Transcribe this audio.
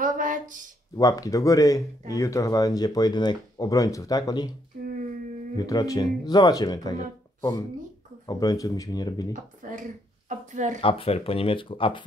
Łapki do góry. Tak. I jutro chyba będzie pojedynek obrońców, tak, Oli? Jutro czy... Zobaczymy, także. Obrońców myśmy nie robili. Abwehr. Abwehr. Abwehr po niemiecku. Abwehr.